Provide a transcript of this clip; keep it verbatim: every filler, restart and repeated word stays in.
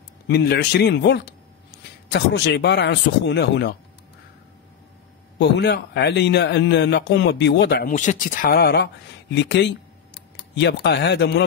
من العشرين فولت تخرج عبارة عن سخونة هنا. وهنا علينا أن نقوم بوضع مشتت حرارة لكي يبقى هذا منظم.